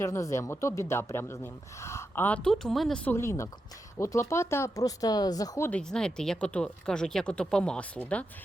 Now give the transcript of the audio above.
Чорнозем, ото біда прям з ним. А тут у мене суглінок. От лопата просто заходить, знаєте, як ото кажуть, як ото по маслу. Да?